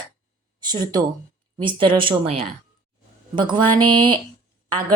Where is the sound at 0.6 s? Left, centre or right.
Centre.